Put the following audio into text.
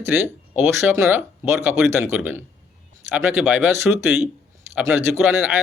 ক্ষেত্রে অবশ্যই আপনারা বোরকা পরিধান করবেন। আপনাকে ভাইবার শুরুতেই আপনার যে কোরআনের আয়াত।